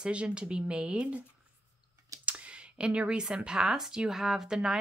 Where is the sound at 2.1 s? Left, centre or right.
Right.